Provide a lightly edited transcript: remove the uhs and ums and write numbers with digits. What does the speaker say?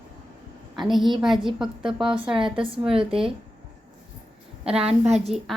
आणि ही भाजी फक्त पावसाळ्यातच मिळते, रानभाजी.